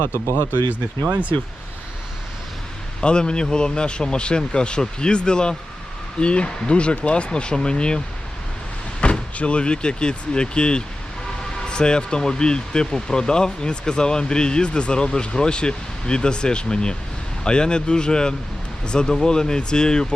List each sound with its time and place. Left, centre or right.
0.0 s speech: left
3.0 s speech: left